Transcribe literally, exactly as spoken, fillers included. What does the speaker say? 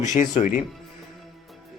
Bir şey söyleyeyim.